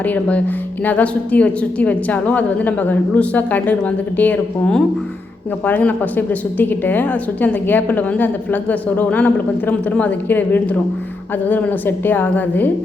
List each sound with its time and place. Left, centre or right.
0.0 s a woman's voice: centre